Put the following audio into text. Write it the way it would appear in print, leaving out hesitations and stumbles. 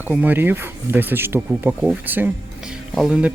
Комарів 10 штук в упаковці, але не